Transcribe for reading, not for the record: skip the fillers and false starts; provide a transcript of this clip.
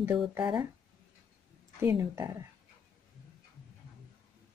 दो तारा, तीन उतारा।